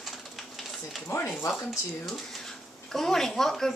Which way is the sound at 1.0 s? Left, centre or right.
Left.